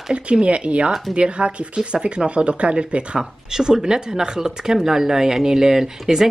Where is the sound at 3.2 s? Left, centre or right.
Centre.